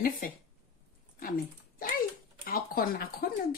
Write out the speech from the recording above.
Ne fɛ. Ame. Ai, akɔ na akɔ na.